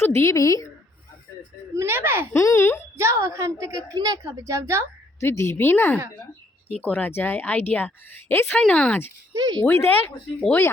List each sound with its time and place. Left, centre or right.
0.0 s a woman's voice: left
1.7 s speech: right
2.3 s speech: left
3.0 s a woman's voice: right
4.2 s a woman's voice: right
5.2 s a woman's voice: left
8.5 s a woman's voice: centre
9.3 s speech: right
9.6 s speech: left